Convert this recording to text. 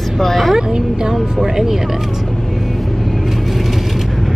But I'm down for any of it.